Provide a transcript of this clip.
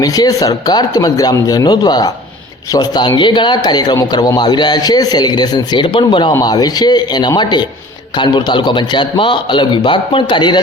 છે. સરકાર તેમજ ગ્રામજનો દ્વારા સ્વચ્છતા અંગે ઘણા કાર્યક્રમો કરવામાં આવી રહ્યા છે. સેલિબ્રેશન શેડ પણ બનાવવામાં આવે છે. એના માટે ખાનપુર તાલુકા પંચાયતમાં અલગ વિભાગ પણ કાર્યરત.